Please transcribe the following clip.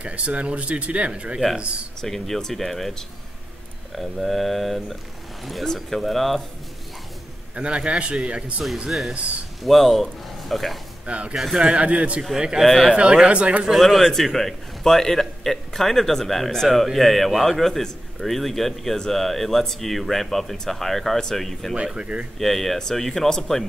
Okay, so then we'll just do 2 damage, right? Yeah. So you can deal 2 damage. And then, yeah, so kill that off. And then I can still use this. Well, okay. Oh, okay. I did it too quick? Yeah, I felt like I was a little bit too quick. But it kind of doesn't matter. So, yeah, Wild Growth is really good because it lets you ramp up into higher cards, so you can way quicker. Yeah. So you can also play